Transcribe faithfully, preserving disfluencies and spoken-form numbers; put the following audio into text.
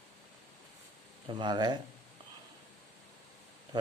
ဒီမှာလည်း။